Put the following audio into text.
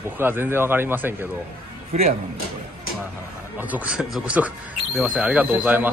僕は全然わかりませんけど。フレアなんだこれ。はいはいはい。あ、続々。すいません、ありがとうございます。